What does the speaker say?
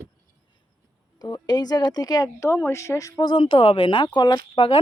তো এই জায়গা থেকে একদম ওই শেষ পর্যন্ত হবে না কলার বাগান।